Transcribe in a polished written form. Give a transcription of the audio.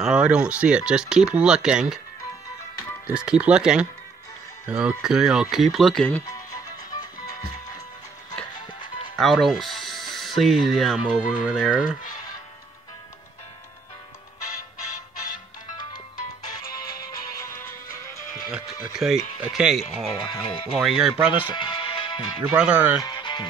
I don't see it. Just keep looking. Just keep looking. Okay, I'll keep looking. I don't see them over there. Okay. Oh, Lori, your brother.